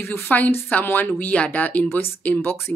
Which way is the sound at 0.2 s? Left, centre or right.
Left.